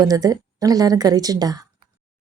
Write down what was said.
വന്നത്. നിങ്ങളെല്ലാവരും കയറിയിട്ടുണ്ടോ?